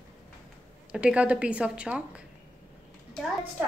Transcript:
Take out the piece of chalk. Let's start.